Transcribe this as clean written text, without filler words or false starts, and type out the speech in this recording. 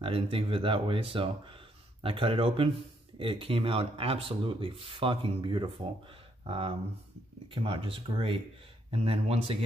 I didn't think of it that way, so I cut it open. It came out absolutely fucking beautiful. It came out just great. And then once again,